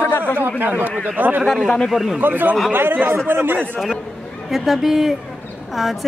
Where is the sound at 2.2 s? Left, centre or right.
Right.